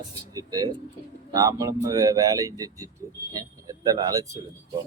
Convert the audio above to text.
செஞ்சுட்டு நாமளும் வேலையும் செஞ்சுட்டு எத்தனை அலைச்சல். இப்போ.